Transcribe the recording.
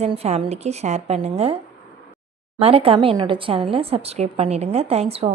And ஃபேமிலிக்கு share பண்ணுங்கள். மறக்காமல் என்னோடய சேனலை சப்ஸ்கிரைப் பண்ணிவிடுங்க. Thanks for.